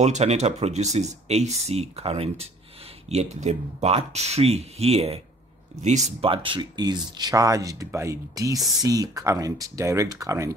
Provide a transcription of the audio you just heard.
Alternator produces AC current, yet the battery here, this battery is charged by DC current, direct current.